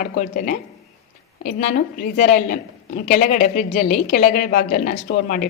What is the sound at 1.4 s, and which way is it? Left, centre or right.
A woman's voice, left.